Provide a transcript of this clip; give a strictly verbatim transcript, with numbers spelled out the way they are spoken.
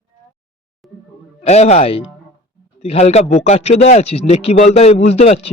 এ ভাই, তুই হালকা বোকাচোদা আছিস না কি বলতো, আমি বুঝতে পারছি।